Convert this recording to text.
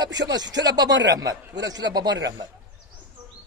Bir şey olmaz. Şöyle baban rahmet. Böyle şöyle baban rahmet.